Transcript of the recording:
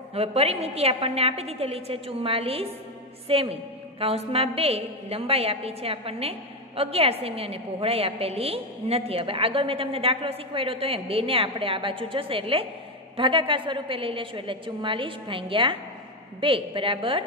હવે પરિમિતિ આપણને આપી દીધેલી છે 44 સેમી, કૌંસમાં 2, લંબાઈ આપી છે આપણને 11 સેમી અને પહોળાઈ આપેલી નથી. હવે આગળ મેં તમને દાખલો શીખવાડ્યો તો એમ બેને આપણે આ બાજુ જશે એટલે ભાગાકાર સ્વરૂપે લઈ લેશું, એટલે 44 ભાગ્યા 2 બરાબર.